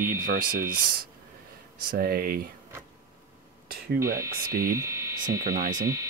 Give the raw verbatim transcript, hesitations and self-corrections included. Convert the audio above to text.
Versus, say, two X speed synchronizing.